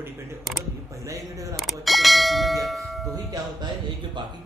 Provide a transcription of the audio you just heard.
Depend है। अगर ये पहला यूनिट अगर आपको अच्छी तरीके से समझ गया तो ही क्या होता है, ये जो बाकी।